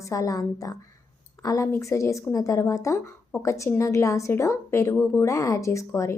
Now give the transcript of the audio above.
మసాలా అంతా. అలా మిక్స్ చేసుకున్న తర్వాత ఒక చిన్న గ్లాసుడు పెరుగు కూడా యాడ్ చేసుకోవాలి.